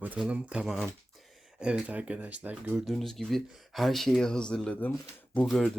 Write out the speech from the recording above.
Kapatalım. Tamam. Evet arkadaşlar, gördüğünüz gibi her şeyi hazırladım. Bu gördüğünüz